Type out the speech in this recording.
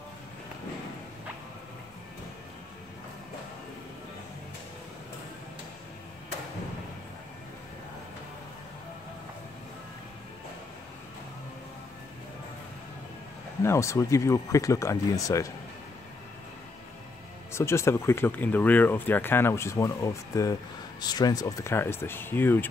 Now, so we'll give you a quick look on the inside. So just have a quick look in the rear of the Arkana, which is one of the strengths of the car, is the huge